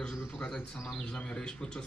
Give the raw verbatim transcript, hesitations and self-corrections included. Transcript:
Żeby pokazać, co mamy zamiar jeść podczas